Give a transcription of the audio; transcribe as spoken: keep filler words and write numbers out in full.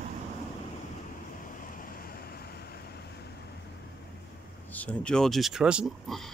Saint George's Crescent.